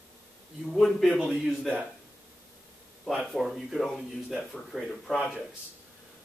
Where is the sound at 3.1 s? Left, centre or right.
Centre.